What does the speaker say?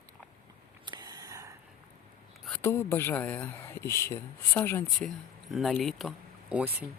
Хто бажає іще саджанці на літо, осінь.